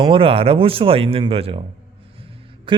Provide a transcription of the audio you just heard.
영어를 알아볼 수가 있는 거죠.